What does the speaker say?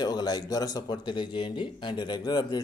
ఒక లైక్ ద్వారా సపోర్ట్ తెలియజేయండి. And regular update.